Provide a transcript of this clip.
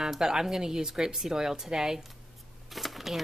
But I'm going to use grapeseed oil today.